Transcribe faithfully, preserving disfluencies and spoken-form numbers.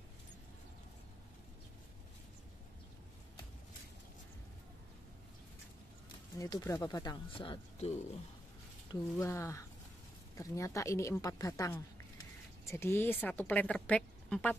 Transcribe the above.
Ini tuh berapa batang? Satu, dua, ternyata ini empat batang. Jadi satu planter bag empat.